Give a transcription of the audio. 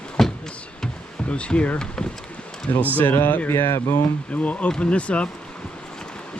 This goes here. It'll sit up, here. Yeah, boom. And we'll open this up.